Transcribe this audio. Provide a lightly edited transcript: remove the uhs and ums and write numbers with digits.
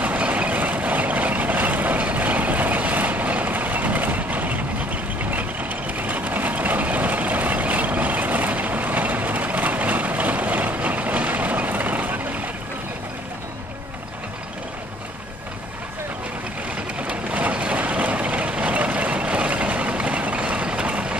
(no speech)